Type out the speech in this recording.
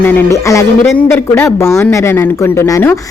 అలాగే మీరందరు కూడా బాగున్నారని అనుకుంటున్నాను.